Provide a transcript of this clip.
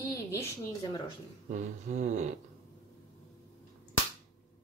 И вишни замороженные. Угу.